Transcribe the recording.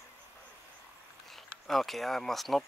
Okay, I must not